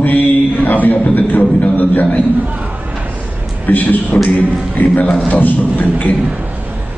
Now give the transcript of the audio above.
আমি আপনাদেরকে অভিনন্দন জানাই, বিশেষ করে এই মেলার দর্শকদেরকে।